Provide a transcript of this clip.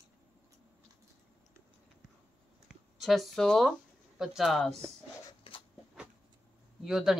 650। यो धनी।